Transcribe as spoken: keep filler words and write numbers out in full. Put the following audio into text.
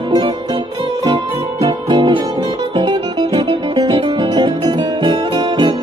(no speech)